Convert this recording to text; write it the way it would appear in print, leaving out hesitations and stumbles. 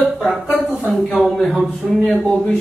प्राकृत संख्याओं में हम शून्य को भी